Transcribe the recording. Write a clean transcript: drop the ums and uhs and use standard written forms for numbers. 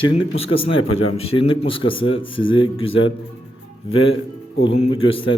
Şirinlik muskasına yapacağım. Şirinlik muskası sizi güzel ve olumlu göster.